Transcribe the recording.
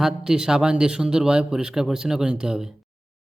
হাতটি সাবান দিয়ে সুন্দরভাবে পরিষ্কার পরিচ্ছন্ন করে নিতে হবে।